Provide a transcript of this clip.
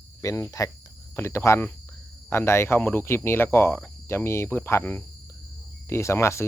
เป็นแท็กผลิตภัณฑ์ ท่านใดเข้ามาดูคลิปนี้แล้วก็จะมีพืชพันธุ์ ที่สามารถซื้อ